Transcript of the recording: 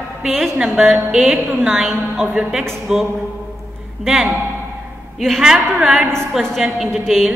Page number 8 to 9 of your textbook. Then you have to write this question in detail.